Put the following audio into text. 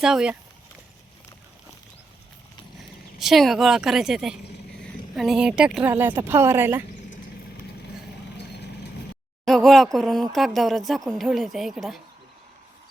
जाऊया, शेंगा गोळा करायचे ते. आणि ट्रॅक्टर आला आता फवारायला. गोळा करून कागदावरच झाकून ठेवले ते इकडं.